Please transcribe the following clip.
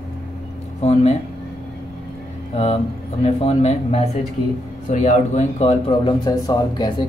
Phone में message की outgoing call problem से सॉल्व कैसे।